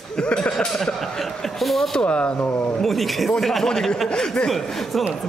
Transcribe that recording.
この後はモーニング。モーニングね。そうなんです。